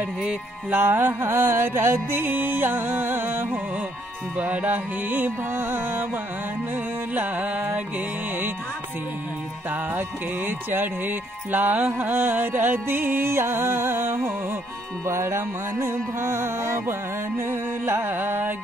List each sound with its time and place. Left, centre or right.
0.0 s music: centre
0.7 s music: right
4.4 s music: right
9.7 s music: right